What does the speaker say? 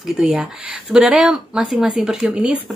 Gitu ya. Sebenarnya masing-masing perfume ini seperti